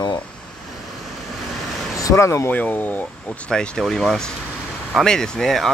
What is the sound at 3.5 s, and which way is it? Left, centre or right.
Speech, centre.